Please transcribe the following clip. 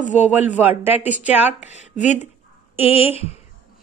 Vowel word that start with A.